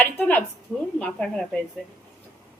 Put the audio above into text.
তো না, ধুর, মাথা খারাপ হয়েছে।